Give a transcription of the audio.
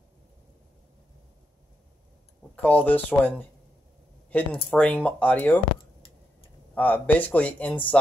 We call this one Hidden Frame Audio. Basically, inside.